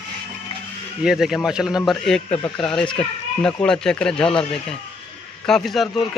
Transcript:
ये देखें माशाल्लाह नंबर 1 पे बकरा आ रहा है। इसका नकोड़ा चेक करें, झालर देखें। काफ़ी सारे दोस्त।